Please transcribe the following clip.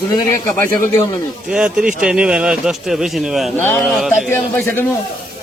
পয়সা বলতে আমি। 30টাই নেবেন, 10টা বেশি নেবেন। না, তাতে আমি পয়সা দেবো।